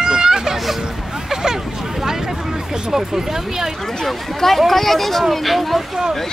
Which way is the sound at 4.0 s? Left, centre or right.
Centre.